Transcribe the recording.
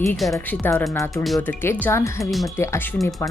ಈಗ ರಕ್ಷಿತಾ ಅವರನ್ನ ತುಳಿಯೋದಕ್ಕೆ ಜಾಹ್ನವಿ ಮತ್ತೆ ಅಶ್ವಿನಿ ಪಣ.